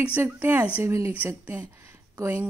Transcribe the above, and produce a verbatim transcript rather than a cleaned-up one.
लिख सकते हैं, ऐसे भी लिख सकते हैं, गोइंग।